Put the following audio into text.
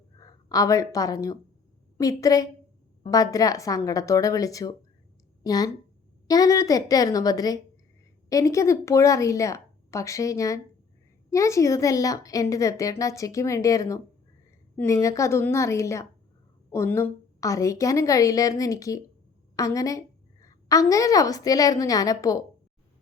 അവൾ പറഞ്ഞു. മിത്രേ, ഭദ്ര സങ്കടത്തോടെ വിളിച്ചു. ഞാനൊരു തെറ്റായിരുന്നു ഭദ്രേ. എനിക്കതിപ്പോഴും അറിയില്ല. പക്ഷേ ഞാൻ ചെയ്തതെല്ലാം എന്റെ ദത്തേട്ടന്റെ അച്ഛയ്ക്ക് വേണ്ടിയായിരുന്നു. നിങ്ങൾക്കതൊന്നും അറിയില്ല. ഒന്നും അറിയിക്കാനും കഴിയില്ലായിരുന്നു എനിക്ക്. അങ്ങനെ ഒരവസ്ഥയിലായിരുന്നു ഞാനപ്പോൾ.